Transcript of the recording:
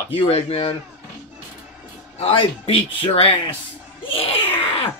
You, Eggman. I beat your ass! Yeah!